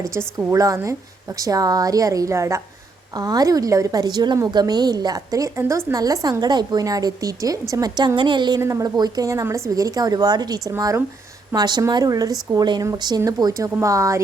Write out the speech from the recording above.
പഠിച്ച സ്കൂളാണ്. പക്ഷെ ആരെയും അറിയില്ല അവിടെ, ആരുമില്ല, ഒരു പരിചയമുള്ള മുഖമേ ഇല്ല. അത്രയും എന്തോ നല്ല സങ്കടമായിപ്പോയി അവിടെ എത്തിയിട്ട്. വെച്ചാൽ മറ്റങ്ങനെയല്ലേനും നമ്മൾ പോയി കഴിഞ്ഞാൽ നമ്മളെ സ്വീകരിക്കാൻ ഒരുപാട് ടീച്ചർമാരും മാഷന്മാരും ഉള്ളൊരു സ്കൂളേനും. പക്ഷെ ഇന്ന് പോയിട്ട് നോക്കുമ്പോൾ ആരെയും.